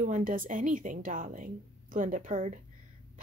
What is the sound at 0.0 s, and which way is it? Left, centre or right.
A woman's voice, right.